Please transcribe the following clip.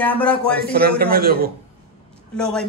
Camera quality front में देखो। लो भाई।